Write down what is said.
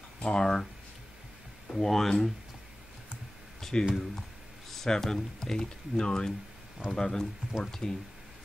Are 1, 2, 7, 8, 9, 11, 14.